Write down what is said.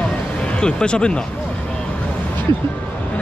今日いっぱい喋んな。